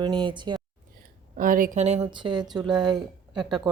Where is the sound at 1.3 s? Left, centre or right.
Right; by 2.6 s centre.